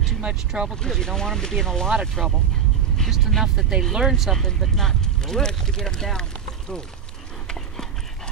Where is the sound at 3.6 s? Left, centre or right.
Centre.